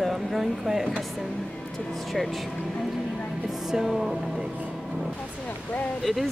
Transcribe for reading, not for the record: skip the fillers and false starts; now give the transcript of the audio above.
So I'm growing quite accustomed to this church. It's so epic. Passing out bread. It is.